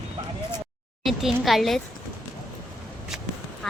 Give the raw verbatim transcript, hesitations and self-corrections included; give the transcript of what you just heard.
तीन काढलेत.